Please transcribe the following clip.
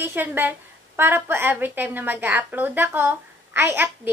Bell para po every time na mag-upload ako ay update.